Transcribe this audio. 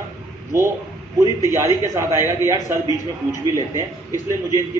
वो पूरी तैयारी के साथ आएगा कि यार सर बीच में पूछ भी लेते हैं, इसलिए मुझे इनकी।